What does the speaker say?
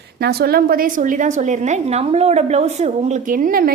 நான் சொல்லும் போதே சொல்லி தான் சொல்லியிருந்தேன், நம்மளோட ப்ளவுஸு உங்களுக்கு என்ன.